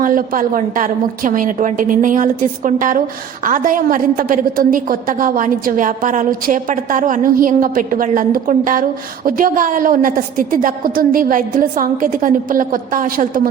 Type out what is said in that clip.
పాల్గొంటారు. ముఖ్యమైనటువంటి నిర్ణయాలు తీసుకుంటారు. ఆదాయం మరింత పెరుగుతుంది. కొత్తగా వాణిజ్య వ్యాపారాలు చేపడతారు. అనూహ్యంగా పెట్టుబడులు అందుకుంటారు. ఉద్యోగాలలో ఉన్నత స్థితి దక్కుతుంది. వైద్యులు, సాంకేతిక నిపుణుల కొత్త ఆశలతో.